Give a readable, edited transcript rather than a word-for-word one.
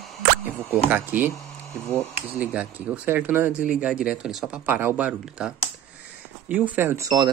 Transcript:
Eu vou colocar aqui e vou desligar aqui. O certo não é desligar direto ali, só pra parar o barulho, tá? E o ferro de solda.